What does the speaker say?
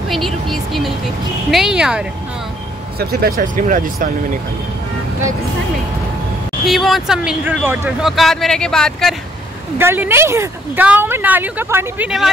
20 rupees की मिलती। नहीं यार। हाँ। सबसे best ice cream Rajasthan में मैंने खाई है। राजस्थान में। He wants some mineral water. औकात में रह के बात कर, गली नहीं गांव में नालियों का पानी पीने वाला।